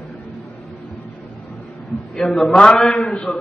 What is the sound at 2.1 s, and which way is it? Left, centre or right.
A man's voice, centre.